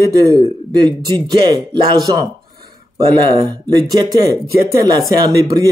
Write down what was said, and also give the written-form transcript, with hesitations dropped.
Du djé, l'argent. Voilà, le djete là, c'est en hébreu.